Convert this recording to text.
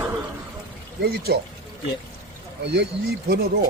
여기 있죠? 예. 이 번호로.